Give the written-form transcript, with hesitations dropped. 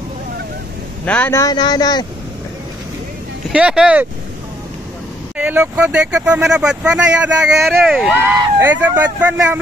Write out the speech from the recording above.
नहीं नहीं नहीं नहीं। ये लोग को देख के तो मेरा बचपना याद आ गया रे। ऐसे बचपन में हम।